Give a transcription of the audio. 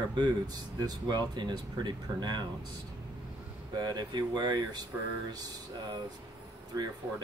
Boots, this welting is pretty pronounced. But if you wear your spurs 3 or 4